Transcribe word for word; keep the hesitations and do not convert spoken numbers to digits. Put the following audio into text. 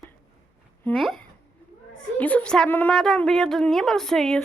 Ne? Yusuf, sen bunu madem biliyordun niye bana söylüyorsun?